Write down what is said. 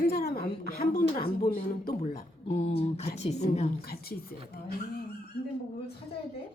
한 사람 한 분을 안 보면은 또 몰라. 같이 있으면. 같이 있어야 돼. 아니, 근데 뭐 그걸 찾아야 돼?